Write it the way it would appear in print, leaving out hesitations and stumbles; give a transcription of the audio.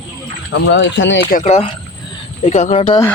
আমরা এখানে এই কাঁকড়াটা।